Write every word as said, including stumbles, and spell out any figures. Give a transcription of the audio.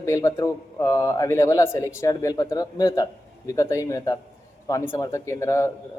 बेलपत्र अवेलेबल असेल, एकशे आठ बेलपत्र मिळतात, विकतही मिळतात. स्वामी समर्थ केंद्र.